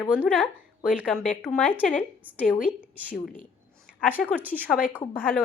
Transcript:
বন্ধুরা, welcome back to my channel stay with Shiuli. আশা করছি সবাই খুব ভালো।